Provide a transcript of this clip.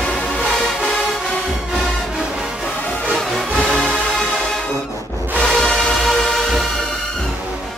(no speech)